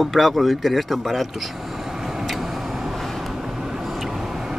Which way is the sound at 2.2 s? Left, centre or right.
Centre.